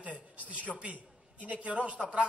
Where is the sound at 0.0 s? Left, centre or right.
Right.